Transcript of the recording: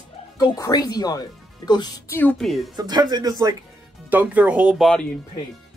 Go crazy on it. They go stupid. Sometimes they just like dunk their whole body in paint.